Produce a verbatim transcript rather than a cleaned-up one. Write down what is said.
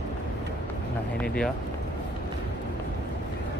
Nah, ini dia.